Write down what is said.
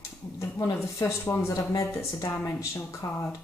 One of the first ones that I've made that's a dimensional card.